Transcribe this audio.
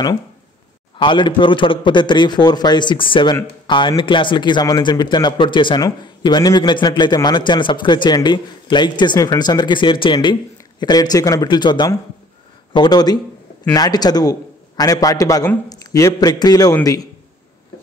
Already ఇప్పటివరకు చూడకపోతే 3, 4, 5, 6, 7 ఆ అన్ని క్లాసులకి సంబంధించిన బిట్లన్నీ అప్లోడ్ చేశాను. ఇవన్నీ మీకు నచ్చినట్లయితే మన ఛానల్ సబ్స్క్రైబ్ చేయండి, లైక్ చేసి మీ ఫ్రెండ్స్ అందరికీ షేర్ చేయండి. ఇక లేట్ చేయకుండా బిట్లు చూద్దాం. ఒకటవది, నాటి చదువు అనే పాఠ్యభాగం ఏ ప్రక్రియలో ఉంది?